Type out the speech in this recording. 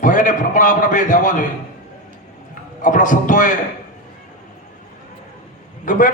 ભય અને ભ્રમણા આપણા બે જવા જોઈએ. આપણા સંતોએ ગમે.